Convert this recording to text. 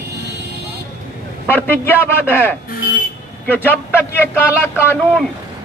प्रतिज्ञाबद्ध है कि जब तक ये काला कानून।